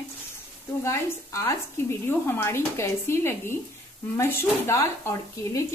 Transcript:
तो गाइस आज की वीडियो हमारी कैसी लगी मसूर दाल और केले की।